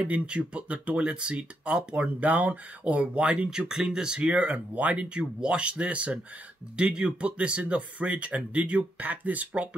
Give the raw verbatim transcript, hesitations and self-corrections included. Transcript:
Didn't you put the toilet seat up or down? Or why didn't you clean this here? And why didn't you wash this? And did you put this in the fridge? And did you pack this properly?